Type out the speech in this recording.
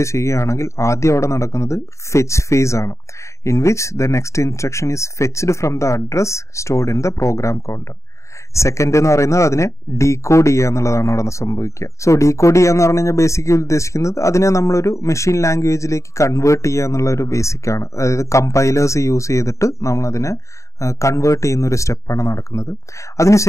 ചെയ്യുകയാണെങ്കിൽ ആദ്യം അവിടെ നടക്കുന്നത് ഫെച്ച് ഫേസ് ആണ്, in which the next instruction is fetched from the address stored in the program counter. Second എന്ന് പറയുന്നത് അതിനെ ഡീകോഡ് ചെയ്യുക എന്നുള്ളതാണ് അവിടെ സംഭവിക്കുക. സോ ഡീകോഡ് ചെയ്യുക എന്ന് പറഞ്ഞു കഴിഞ്ഞാൽ ബേസിക്കലി ഉദ്ദേശിക്കുന്നത് അതിനെ നമ്മളൊരു മെഷീൻ ലാംഗ്വേജിലേക്ക് കൺവേർട്ട് ചെയ്യുക എന്നുള്ള ഒരു ബേസിക്കാണ്. അതായത് കമ്പൈലേഴ്സ് യൂസ് ചെയ്തിട്ട് നമ്മളതിനെ കൺവേർട്ട് ചെയ്യുന്ന ഒരു സ്റ്റെപ്പാണ് നടക്കുന്നത്. അതിന്.